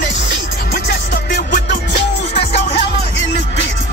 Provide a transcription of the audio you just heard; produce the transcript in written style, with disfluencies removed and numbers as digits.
That shit. We just stuck in with them tools that's gon' hammer in this bitch.